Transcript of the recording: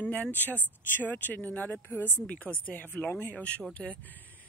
And then just judging another person because they have long hair or short hair.